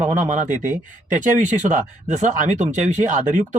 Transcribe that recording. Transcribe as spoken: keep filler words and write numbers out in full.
भावना मनात येते. त्याच्याविषयी सुद्धा जसं आम्ही तुमच्याविषयी आदरयुक्त.